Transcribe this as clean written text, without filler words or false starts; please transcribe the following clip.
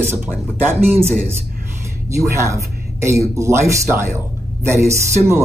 Discipline. What that means is you have a lifestyle that is similar.